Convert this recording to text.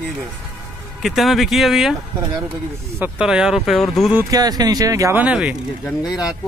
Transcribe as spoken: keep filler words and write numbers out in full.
कितने में बिकी है अभी ये? सत्तर हजार रुपए की बिकी। सत्तर हजार रुपये। और दूध दूध क्या है इसके नीचे? ज्ञापन है अभी? जन गई रात को।